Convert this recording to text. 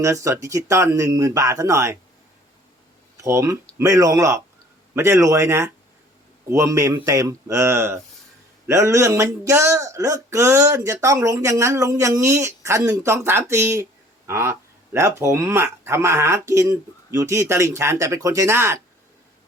เงินสดดิจิตอล10,000 บาทซะหน่อย ผมไม่ลงหรอก ไม่ได้รวยนะ กลัวเมมเต็ม เออ แล้วเรื่องมันเยอะเหลือเกิน จะต้องลงอย่างนั้นลงอย่างนี้ คันหนึ่งสองสามสี่อ๋อแล้วผมอะทำมาหากินอยู่ที่ตลิ่งชันแต่เป็นคนชัยนาท